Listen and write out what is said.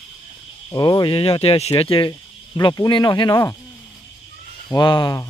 Ồ, giờ thì xía chơi lọ bún này nó thế nó. Wow.